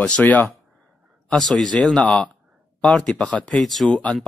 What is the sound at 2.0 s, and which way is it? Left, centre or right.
A man's voice, left.